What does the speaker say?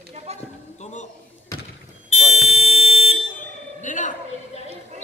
Temps mort. On est là.